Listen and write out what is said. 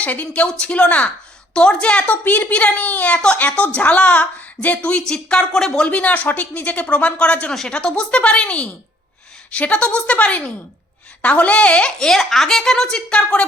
সেদিন কেউ ছিল না। তোর যে এত পিড়পিড়ানি, এত এত জ্বালা যে তুই চিৎকার করে বলবি না সঠিক নিজেকে প্রমাণ করার জন্য, সেটা তো বুঝতে পারিনি, সেটা তো বুঝতে পারিনি। তাহলে এর আগে কেন চিৎকার করে?